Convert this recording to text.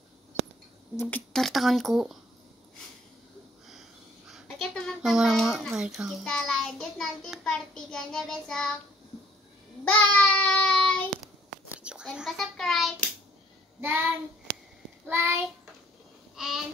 Bergetar tanganku. Oke teman-teman, Lama-lama pegang. Kita lanjut nanti part 3-nya besok. Bye. Jangan lupa subscribe dan like and.